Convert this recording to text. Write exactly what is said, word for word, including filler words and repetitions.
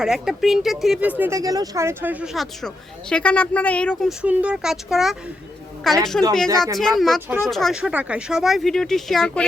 একটা printed three piece নিতে গেলেও সাড়ে ছয়শো সাতশো, সেখানে আপনারা এইরকম সুন্দর কাজ করা কালেকশন পেয়ে যাচ্ছেন মাত্র ছয়শো টাকায়। সবাই ভিডিওটি শেয়ার করে।